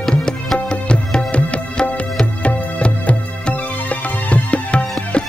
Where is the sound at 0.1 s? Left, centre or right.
Centre.